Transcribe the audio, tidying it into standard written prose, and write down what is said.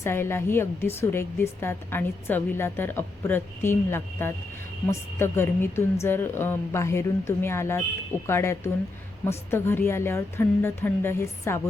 दिसायलाही अगदी सुरेख दिसतात आणि चवीला तर अप्रतिम लागतात. मस्त गरमीतून जर बाहेरून तुम्ही आलात उकाड्यातून, मस्त घरी आल्यावर थंड थंड हे साबुदाणा.